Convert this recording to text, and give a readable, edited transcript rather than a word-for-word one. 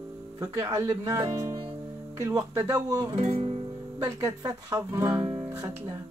فكري على البنات كل وقت أدور، بلكت فتح حضنه بختله.